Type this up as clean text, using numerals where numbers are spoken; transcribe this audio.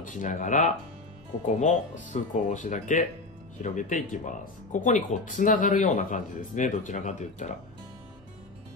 しながら、ここも少しだけ広げていきます。ここにこうつながるような感じですね。どちらかと言ったら。